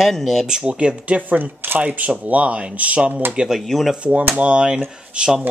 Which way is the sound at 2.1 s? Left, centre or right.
Right.